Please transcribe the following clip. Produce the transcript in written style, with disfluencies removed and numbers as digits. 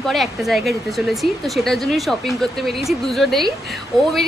পরে একটা জায়গায় যেতে চলেছি, তো সেটার জন্যই শপিং করতে বেরিয়েছি দুজনেই। ও।